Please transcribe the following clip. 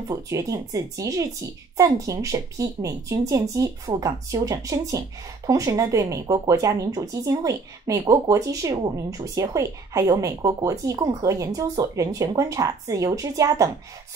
府决定自即日起暂停审批美军舰机赴港休整申请，同时呢，对美国国家民主基金会、美国国际事务民主协会，还有美国国际共和研究所、人权观察、自由之家等。